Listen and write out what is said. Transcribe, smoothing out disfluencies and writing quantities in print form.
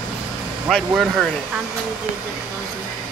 Right where it hurt it. I'm gonna do the closing.